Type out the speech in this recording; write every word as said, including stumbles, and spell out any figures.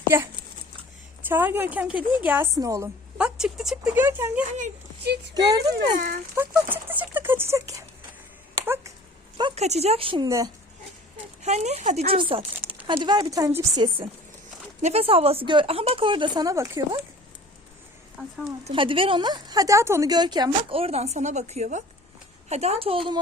Gel. Çağır Görkem kediyi, gelsin oğlum. Bak çıktı çıktı Görkem, gel. Gördün mü? Bak bak çıktı çıktı, kaçacak gel. Bak. Bak kaçacak şimdi. Hani hadi cips at. Hadi ver bir tane cips yesin. Nefes havası gör. Aha bak orada sana bakıyor bak. Atamadım. Hadi ver ona. Hadi at onu Görkem. Bak oradan sana bakıyor bak. Hadi at oğlum.